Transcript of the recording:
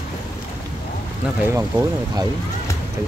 Nó phải vòng cuối nó phải thử.